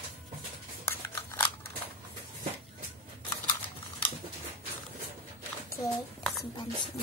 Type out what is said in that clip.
Oke, simpan sini.